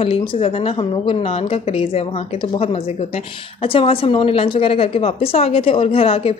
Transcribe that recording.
हलीम से ज़्यादा ना हम लोगों को नान का क्रेज़ है वहाँ के, तो बहुत मज़े के होते हैं। अच्छा, वहाँ से हम लोगों ने लंच वगैरह करके वापस आ गए थे और घर आके।